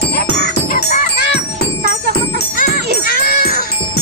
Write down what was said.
Eta, eta, tah cokot. Ah.